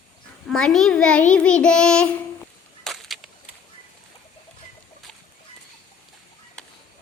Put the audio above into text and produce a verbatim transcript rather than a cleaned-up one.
மணி வழிவிடு.